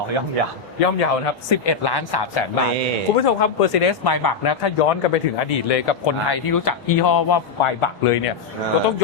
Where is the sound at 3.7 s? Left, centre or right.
Left.